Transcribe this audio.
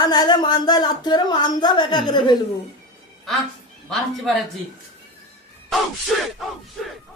নাহলে মানজায় লাথি মেরে মানজা বেকা করে ফেলবো। বাড়াচ্ছি বাড়াচ্ছি।